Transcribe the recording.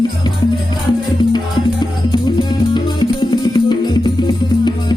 तुझ्या नावाचं मी सोडलं तुझ्याच नावाचं.